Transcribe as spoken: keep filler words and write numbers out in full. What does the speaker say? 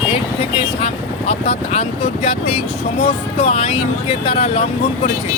এর থেকে অর্থাৎ আন্তর্জাতিক সমস্ত আইনকে তারা লঙ্ঘন করেছে।